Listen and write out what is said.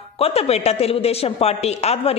Kothapeta Telugu Desam party ఆధ్వర్యంలో.